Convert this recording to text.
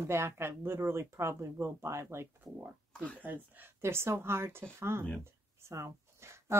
Back, I literally probably will buy like 4 because they're so hard to find. Yeah. So.